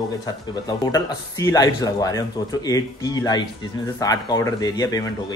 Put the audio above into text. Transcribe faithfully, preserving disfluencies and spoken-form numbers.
के छत पे, मतलब टोटल अस्सी लाइट्स लगवा रहे हैं हम, सोचो अस्सी लाइट्स, जिसमें से साठ का ऑर्डर दे दिया, पेमेंट हो गई।